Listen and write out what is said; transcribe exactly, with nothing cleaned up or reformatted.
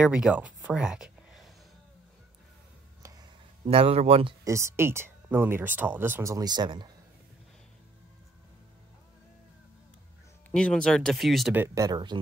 There we go. Frack. And that other one is eight millimeters tall. This one's only seven. These ones are diffused a bit better than